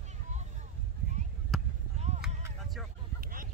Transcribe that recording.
That's your.